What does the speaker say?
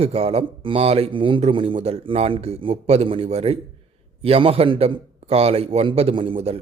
காலம் மாலை 3 மணி முதல் 4:30 மணி வரை. யமகண்டம் காலை 9 மணி முதல்